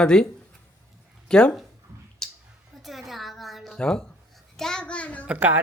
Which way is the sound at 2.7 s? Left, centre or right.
Centre.